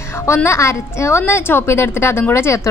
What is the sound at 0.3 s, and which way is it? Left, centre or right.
A woman's voice, left.